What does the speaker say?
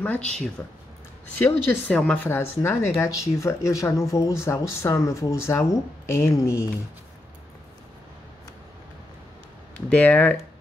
Afirmativa. Se eu disser uma frase na negativa, eu já não vou usar o some, eu vou usar o any. There.